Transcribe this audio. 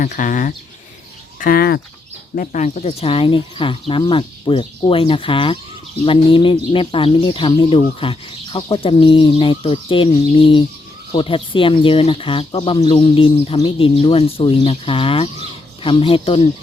นะคะ ค่ะ แม่ปานก็จะใช้นี่ค่ะ น้ำหมักเปลือกกล้วยนะคะ วันนี้แม่ปานไม่ได้ทำให้ดูค่ะ เขาก็จะมีไนโตรเจน มีโพแทสเซียมเยอะนะคะ ก็บำรุงดินทำให้ดินร่วนซุยนะคะ ทำให้ต้น